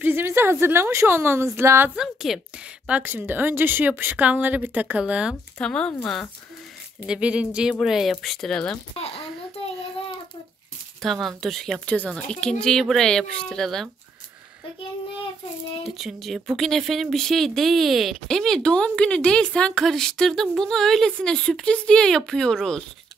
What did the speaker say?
Sürprizimizi hazırlamış olmamız lazım ki. Bak şimdi önce şu yapışkanları bir takalım. Tamam mı? Şimdi birinciyi buraya yapıştıralım. Onu da yere yapın. Tamam dur, yapacağız onu. İkinciyi buraya yapıştıralım. Bugün ne efendim? Üçüncüyü. Bugün Efe'nin bir şey değil. Emir doğum günü değil, sen karıştırdın. Bunu öylesine sürpriz diye yapıyoruz.